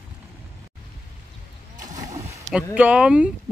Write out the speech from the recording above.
Macam.